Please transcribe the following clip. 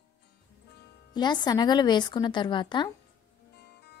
ఇలా శనగలు వేసుకున్న తర్వాత.